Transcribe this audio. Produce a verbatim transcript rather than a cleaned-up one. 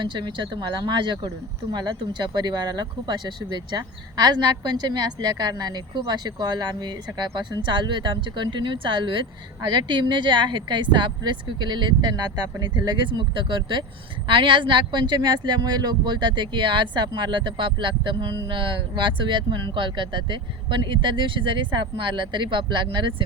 पंचमीच्या तुम्हाला माझ्याकडून, तुम्हाला तुमच्या परिवाराला खूप अशा शुभेच्छा. आज नागपंचमी असल्या कारणाने खूप असे कॉल आम्ही सकाळपासून चालू आहेत, आमचे कंटिन्यू चालू आहेत. माझ्या टीमने जे आहेत काही साप रेस्क्यू केलेले आहेत, त्यांना आता आपण इथे लगेच मुक्त करतोय. आणि आज नागपंचमी असल्यामुळे लोक बोलतात आहे की आज साप मारला तर पाप लागतं म्हणून अं, वाचवूयात म्हणून कॉल करतात ते. पण इतर दिवशी जरी साप मारला तरी पाप लागणारच आहे.